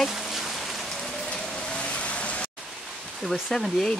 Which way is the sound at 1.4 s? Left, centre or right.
Centre.